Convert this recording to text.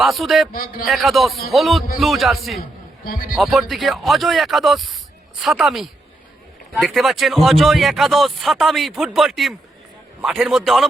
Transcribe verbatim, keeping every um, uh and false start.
বাসুদেব একাদশ হলুদ blue jersey, অপরদিকে অজয় একাদশ সাতামি। দেখতে পাচ্ছেন অজয় একাদশ সাতামি ফুটবল টিম মাঠের মধ্যে।